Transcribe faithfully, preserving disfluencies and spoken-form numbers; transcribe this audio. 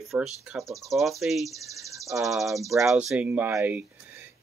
First cup of coffee, um, browsing my